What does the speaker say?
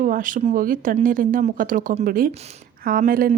ವಾಶ್ರೂಮ್ಗೆ ಹೋಗಿ ತಣ್ಣೀರಿಂದ ಮುಖ ತೊಳ್ಕೊಂಬಿಡಿ. ಆಮೇಲೆ.